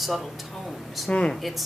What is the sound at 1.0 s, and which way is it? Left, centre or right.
Speech, left.